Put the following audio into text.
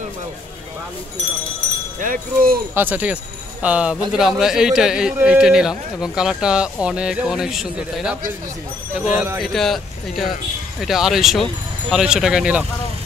আচ্ছা ঠিক আছে। বন্ধুরা আমরা এইটা নিলাম এবং কালারটা অনেক অনেক সুন্দর, তাই না? এবং এটা এটা এটা 250 টাকায় নিলাম।